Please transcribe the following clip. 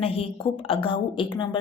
ही खूप आगाऊ एक नंबर.